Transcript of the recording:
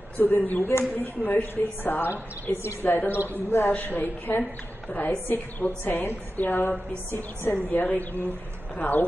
Zu den Jugendlichen möchte ich sagen, es ist leider noch immer erschreckend, 30% der bis 17-Jährigen rauchen.